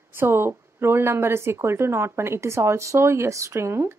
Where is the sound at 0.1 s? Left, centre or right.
Right.